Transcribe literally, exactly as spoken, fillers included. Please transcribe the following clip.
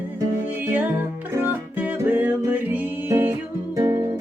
Я про тебе мрію.